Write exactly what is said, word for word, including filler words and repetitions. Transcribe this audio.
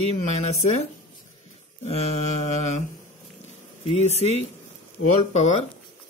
Minus E C whole power.